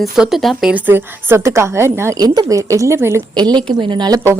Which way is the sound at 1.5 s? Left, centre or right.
Right.